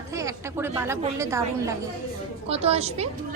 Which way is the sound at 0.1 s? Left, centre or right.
Centre.